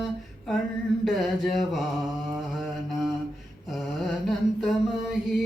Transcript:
ಅಂಡಜವಾಹನ ಅನಂತ.